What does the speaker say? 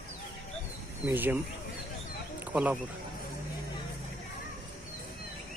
Museum, Kolhapur.